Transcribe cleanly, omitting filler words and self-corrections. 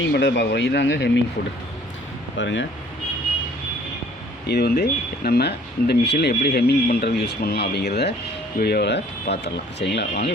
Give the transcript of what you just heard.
Hemming பண்ணுறதை பார்க்க போகிறோம். இதுதாங்க ஹெம்மிங் ஃபுட்டு பாருங்கள். இது வந்து நம்ம இந்த மிஷினில் எப்படி ஹெம்மிங் பண்ணுறது யூஸ் பண்ணலாம் அப்படிங்கிறத வீடியோவில் பார்த்துடலாம். சரிங்களா? வாங்க.